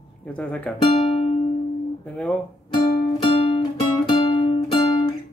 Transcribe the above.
Y otra vez acá. De nuevo.